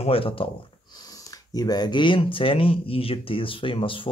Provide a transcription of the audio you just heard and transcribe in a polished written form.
هو يتطور. يبقى again تاني، Egypt is famous for.